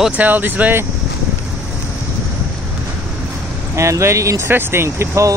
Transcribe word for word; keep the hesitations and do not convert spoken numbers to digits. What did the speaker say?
Hotel this way, and very interesting people.